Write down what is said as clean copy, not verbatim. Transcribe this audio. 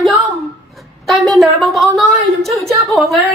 ខ្ញុំតែមានណាបងប្អូនអើយខ្ញុំឈឺចាប់រាល់ថ្ងៃ។